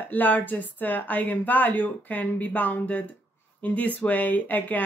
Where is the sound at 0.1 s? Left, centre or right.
Left.